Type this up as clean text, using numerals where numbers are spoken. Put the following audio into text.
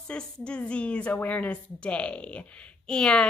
Disease Awareness Day. And